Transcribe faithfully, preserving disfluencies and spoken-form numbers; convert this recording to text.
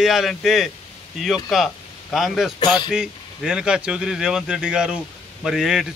చేయాలంటే ఈ యొక్క కాంగ్రెస్ పార్టీ రేణుకా చౌదరి రేవంత్ రెడ్డి గారు మరి ఏ.